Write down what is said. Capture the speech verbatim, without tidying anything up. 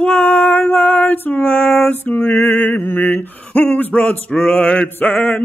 Twilight's last gleaming, whose broad stripes and